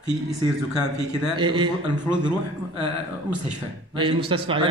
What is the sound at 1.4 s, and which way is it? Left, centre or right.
Speech, centre.